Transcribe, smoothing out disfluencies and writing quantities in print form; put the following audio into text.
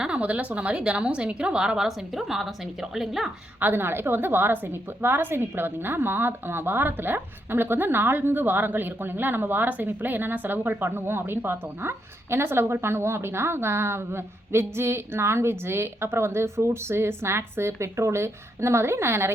நான் முதல்ல சொன்ன மாதிரி தினமும் சேமிக்கிறோம், வார வாரம் சேமிக்கிறோம், மாதம் சேமிக்கிறோம் இல்லைங்களா? அதனால இப்போ வந்து வார சேமிப்பு. வார சேமிப்பில் பார்த்தீங்கன்னா வாரத்தில் நம்மளுக்கு வந்து 4 வாரங்கள் இருக்கும் இல்லைங்களா? நம்ம வார சேமிப்பில் என்னென்ன செலவுகள் பண்ணுவோம் அப்படின்னு பார்த்தோம்னா, என்ன செலவுகள் பண்ணுவோம் அப்படின்னா, veg, non veg, அப்புறம் வந்து fruits, snacks, petrol, இந்த மாதிரி நிறைய.